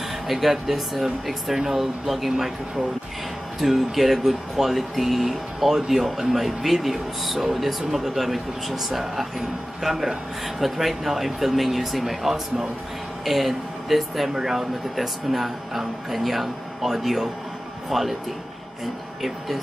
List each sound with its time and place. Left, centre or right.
0.3 s speech: centre
3.6 s a man's voice: centre